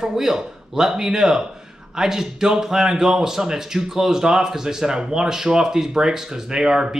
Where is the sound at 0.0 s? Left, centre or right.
Centre.